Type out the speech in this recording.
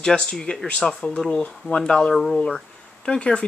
Suggest you get yourself a little $1 ruler. Don't care if you